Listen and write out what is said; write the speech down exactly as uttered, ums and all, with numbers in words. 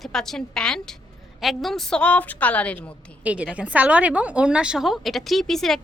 পাচ্ছেন প্যান্ট একদম সফট কালারের মধ্যে। এই যে দেখেন, সালোয়ার এবং ওড়না সহ এটা থ্রি পিসের।